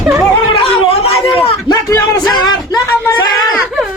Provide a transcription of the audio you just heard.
না, তুই আমার স্যার। না, আমার। স্যার।